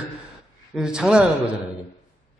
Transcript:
장난하는 거잖아요, 이게.